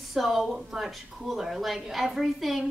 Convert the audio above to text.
So much cooler. Like everything.